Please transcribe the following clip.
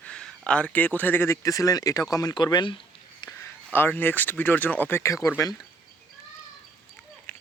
আর কে কোথায় থেকে দেখতেছিলেন এটা কমেন্ট করবেন। আর নেক্সট ভিডিওর জন্য অপেক্ষা করবেন।